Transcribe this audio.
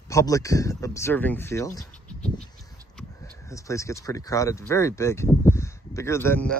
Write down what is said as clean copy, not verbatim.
Public observing field. This place gets pretty crowded, very big, bigger than